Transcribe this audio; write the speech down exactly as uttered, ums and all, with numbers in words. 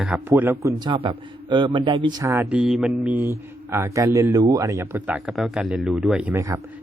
นะครับพูดแล้วคุณชอบแบบเออมันได้วิชาดีมันมีการเรียนรู้อะไรอย่างเงี้ยปุตตะก็แปลว่าการเรียนรู้ด้วยใช่ไหมครับ